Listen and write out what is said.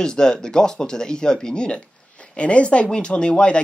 The gospel to the Ethiopian eunuch. And as they went on their way, they